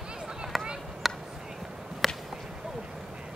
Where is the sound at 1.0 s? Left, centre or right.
Centre.